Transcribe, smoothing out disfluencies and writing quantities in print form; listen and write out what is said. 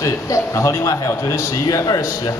是，对。然后另外还有就是11月20。